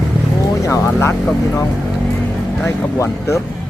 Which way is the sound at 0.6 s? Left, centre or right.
Left.